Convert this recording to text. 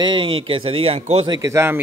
Y que se digan cosas y que sean.